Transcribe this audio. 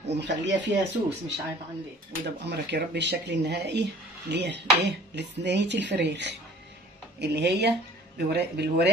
ومخليها فيها سوس مش عارفه عامله إيه. وده بامرك يا رب الشكل النهائي ليه إيه لصينيه الفراخ اللي هي بالوراك.